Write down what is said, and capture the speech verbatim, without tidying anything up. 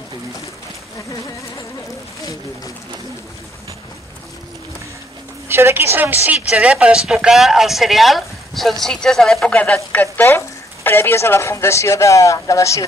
Això d'aquí són sitges, eh, per estocar el cereal, són sitges de l'època de Cantó, prèvies a la fundació de, de la ciutat.